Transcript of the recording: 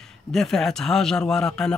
دفعت هاجر ورقة.